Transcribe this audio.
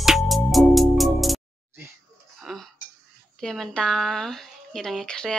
Te mynta ngi dang ïa khreh.